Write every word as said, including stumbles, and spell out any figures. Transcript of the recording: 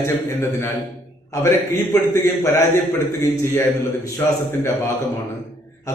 രാജ്യം എന്നതിനാൽ അവരെ കീഴ്പ്പെടുത്തുകയും പരാജയപ്പെടുത്തുകയും ചെയ്യുക എന്നുള്ളത് വിശ്വാസത്തിന്റെ ഭാഗമാണ്.